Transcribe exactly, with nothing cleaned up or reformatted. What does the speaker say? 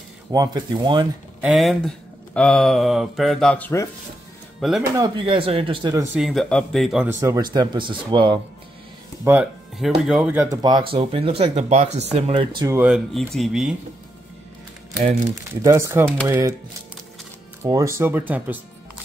one fifty-one and uh, Paradox Rift. But let me know if you guys are interested in seeing the update on the Silver Tempest as well. But here we go, we got the box open. Looks like the box is similar to an E T B. And it does come with four Silver Tempest.